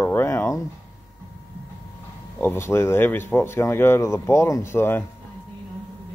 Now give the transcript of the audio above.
Around. Obviously the heavy spot's going to go to the bottom, so.